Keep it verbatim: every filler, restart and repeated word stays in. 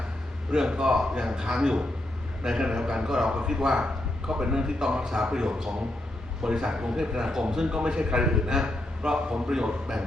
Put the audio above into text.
เรื่องก็ยังค้างอยู่ ในขณะเดียวกันก็เราก็คิดว่าก็เป็นเรื่องที่ต้องรักษาประโยชน์ของบริษัทกรุงเทพธนาคม ซึ่งก็ไม่ใช่ใครอื่นนะเพราะผลประโยชน์แบ่ง